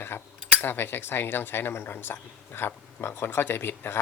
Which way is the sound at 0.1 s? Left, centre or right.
Left.